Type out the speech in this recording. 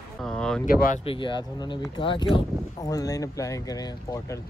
हाँ, उनके पास भी गया था, उन्होंने भी कहा कि ऑनलाइन अप्लाई करें पोर्टल।